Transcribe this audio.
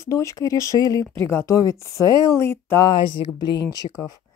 С дочкой решили приготовить целый тазик блинчиков.